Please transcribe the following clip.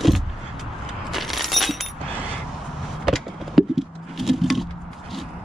(no speech)